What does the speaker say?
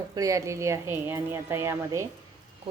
उकळी आलेली आहे आणि आता यामध्ये.